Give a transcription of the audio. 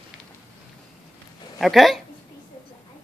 Okay?